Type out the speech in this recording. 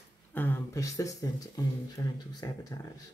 Persistent in trying to sabotage.